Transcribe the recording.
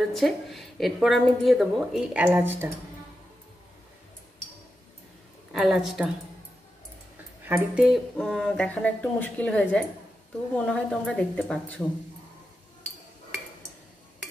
হচ্ছে। এরপর আমি দিয়ে দেবো এই এলাচটা। হাঁড়িতে দেখানো একটু মুশকিল হয়ে যায়, তবু মনে হয় তোমরা দেখতে পাচ্ছ।